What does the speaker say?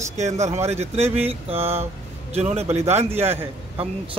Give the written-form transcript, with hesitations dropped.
के अंदर हमारे जितने भी जिन्होंने बलिदान दिया है, हम।